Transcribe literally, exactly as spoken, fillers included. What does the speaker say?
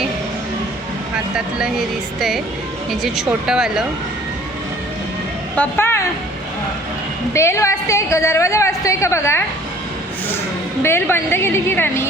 हातातलं हे दिसतंय, हे जे छोटंवालं. पप्पा, बेल वाजते का? दरवाजा वाजतोय का बघा. बेल बंद केली की काय मी?